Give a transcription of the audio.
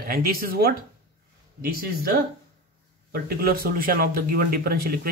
And this is what? This is the particular solution of the given differential equation.